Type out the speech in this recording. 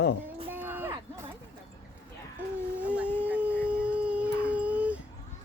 Yeah, no, I think that's a good idea.